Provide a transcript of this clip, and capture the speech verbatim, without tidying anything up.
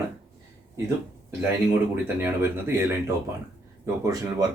ഇതും ലൈനിങ്ങോട് കൂടി തന്നെയാണ് വരുന്നത്. എ ലൈൻ ടോപ്പാണ്. യോക്ക് പോർഷനിൽ വർക്ക്.